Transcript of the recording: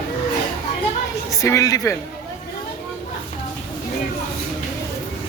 Civil defence.